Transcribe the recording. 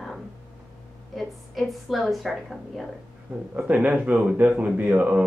It's slowly starting to come together. I think Nashville would definitely be a